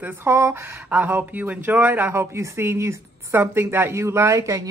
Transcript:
This haul. I hope you enjoyed. I hope you seen something that you like and